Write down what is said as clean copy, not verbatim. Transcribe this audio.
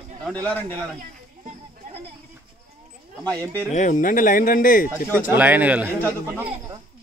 ఇలా రండి, ఇలా రండి. అమ్మా ఏం పేరు? ఉండండి, లైన్ రండి. లైన్. ఏం చదువుకున్నావు?